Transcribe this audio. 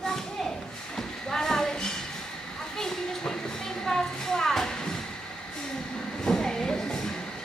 That is. Well, Alice, I think you just need to think about a plan. There is.